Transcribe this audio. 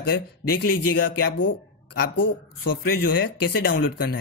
देख लीजिएगा कि आपको सॉफ्टवेयर जो है कैसे डाउनलोड करना है।